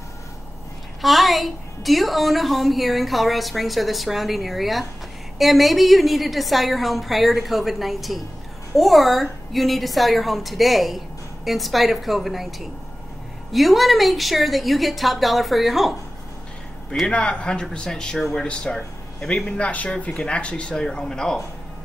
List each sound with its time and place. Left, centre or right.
1.0 s a woman's voice: centre
17.1 s speech: centre